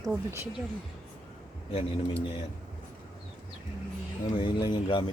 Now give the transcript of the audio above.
Tubig siya dyan. Yan, inumin niya yan. Ano, yun lang yung gamit.